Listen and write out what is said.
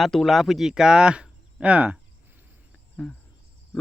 ตุลา พฤศจิกา